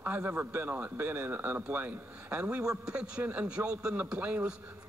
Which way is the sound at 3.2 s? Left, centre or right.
Right.